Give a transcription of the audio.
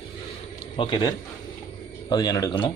Okay, then അത് ഞാൻ എടുക്കുന്നു.